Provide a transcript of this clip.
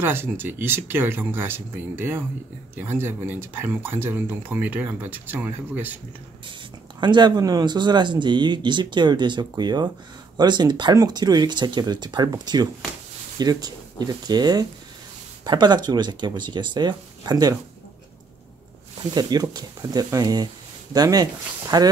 수술하신 지 20개월 경과하신 분인데요. 환자분의 이제 발목 관절 운동 범위를 한번 측정을 해보겠습니다. 환자분은 수술하신 지 20개월 되셨고요. 어르신 발목 뒤로 이렇게 제껴보세요. 발목 뒤로 이렇게 발바닥 쪽으로 제껴보시겠어요? 반대로 이렇게 반대로. 예. 그 다음에 발을